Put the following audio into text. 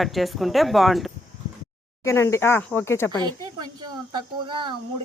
Cut చేసుకుంటే బాగుంటుంది. ఓకేనండి. ఓకే, చెప్పండి. అయితే కొంచెం తక్కువగా 3.